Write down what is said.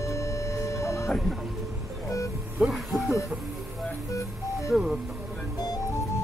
どういうこと？どういうことですか？